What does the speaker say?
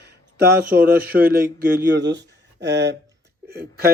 Daha sonra şöyle görüyoruz.